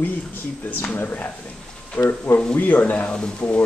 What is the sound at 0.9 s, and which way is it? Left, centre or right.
Speech, left.